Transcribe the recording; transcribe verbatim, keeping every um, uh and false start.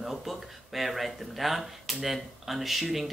Notebook where I write them down, and then on a shooting